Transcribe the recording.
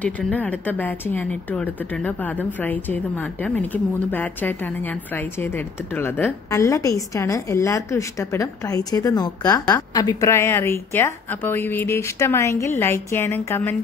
ഇട്ടിട്ടുണ്ട്. അടുത്ത ബാച്ച് ഞാൻ ഇട്ട് കൊടുത്തിട്ടുണ്ട്. അപ്പോൾ അതും ഫ്രൈ ചെയ്ത് മാറ്റാം. എനിക്ക് 3 ബാച്ചായിട്ടാണ് ഞാൻ ഫ്രൈ ചെയ്തെടുത്തിട്ടുള്ളത്. നല്ല ടേസ്റ്റാണ്, എല്ലാവർക്കും ഇഷ്ടപ്പെടും. ട്രൈ ചെയ്ത് നോക്കുക, അഭിപ്രായം അറിയിക്കുക. അപ്പോൾ ഈ വീഡിയോ ഇഷ്ടമായെങ്കിൽ ലൈക്ക് ചെയ്യാനും കമൻറ്റ്.